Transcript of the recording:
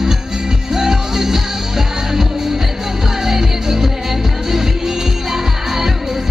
För om du tappar modet och faller ner på knä kan du vila här hos.